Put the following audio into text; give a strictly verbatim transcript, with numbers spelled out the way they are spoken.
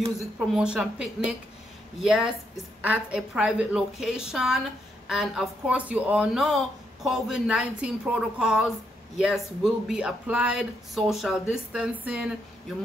Music Promotion Picnic. Yes, it's at a private location. And of course, you all know COVID nineteen protocols, yes, will be applied. Social distancing. You